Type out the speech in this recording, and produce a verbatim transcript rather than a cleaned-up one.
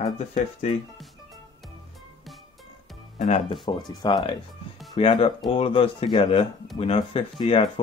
Add the fifty and add the forty-five. If we add up all of those together, we know fifty add